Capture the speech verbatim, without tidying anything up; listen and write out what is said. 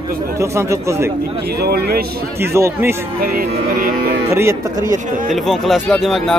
To'qson to'qqizlik. Ikki yuz oltmish ikki yuz oltmish qirq yetti qirq yetti. Qirq yetti qirq yetti. Telefon qilasizlar, demak.